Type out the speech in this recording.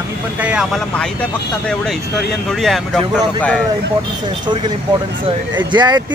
आम्ही पण काही आम्हाला माहित आहे फक्त, आता एवढं हिस्टोरियन थोडी आहे आम्ही, डॉक्टर लोक आहे. जिओग्राफिकल इम्पॉर्टन्स आहे, हिस्टॉरिकल इम्पॉर्टन्स आहे. जे आहे.